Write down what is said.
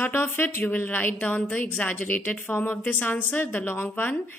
Out of it, you will write down the exaggerated form of this answer, the long one.